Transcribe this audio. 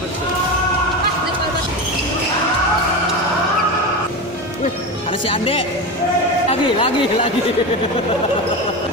Wih, ada si Ade. Lagi, lagi, lagi.